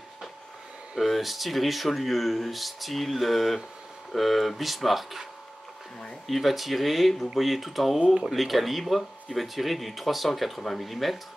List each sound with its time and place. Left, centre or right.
0.9 s speech: centre
6.2 s speech: centre
8.0 s speech: centre
8.3 s speech: centre